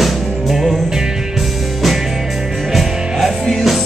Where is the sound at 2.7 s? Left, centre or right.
Centre.